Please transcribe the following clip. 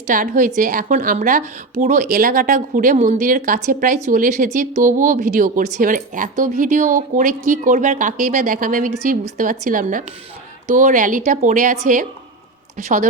Start হয়েছে। এখন আমরা পুরো এলাকাটা ঘুরে মন্দিরের কাছে প্রায় চলে এসেছি, তবুও ভিডিও করছে। মানে এত ভিডিও করে কি করবে আর কাকেই বা দেখাবে আমি কিছুই বুঝতে পারছিলাম না। তো র্যালিটা পড়ে আছে সদর।